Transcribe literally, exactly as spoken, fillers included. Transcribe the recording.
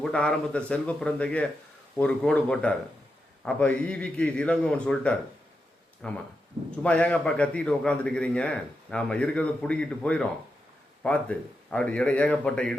போட்டு ஆரம்பத்தை செல்வ பிறந்தகே ஒரு கோடு போட்டார். அப்போ ஈவிகே இளங்கோவன் சொல்லிட்டார், ஆமாம் சும்மா ஏங்கப்பா கத்திக்கிட்டு உட்காந்துருக்கிறீங்க, ஆமாம் இருக்கிறத பிடுங்கிட்டு போயிடும் பார்த்து அப்படி இட ஏகப்பட்ட இட.